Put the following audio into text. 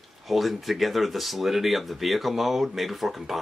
Holding together the solidity of the vehicle mode, maybe for